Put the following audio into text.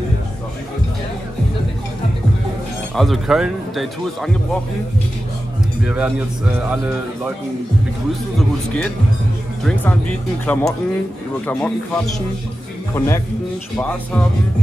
Also Köln, Day 2 ist angebrochen. Wir werden jetzt alle Leuten begrüßen, so gut es geht. Drinks anbieten, Klamotten, über Klamotten quatschen, connecten, Spaß haben.